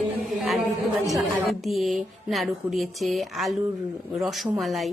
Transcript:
আর দেখতে পাচ্ছ আলু দিয়ে নাড়ু করিয়েছে, আলুর রসমালাই।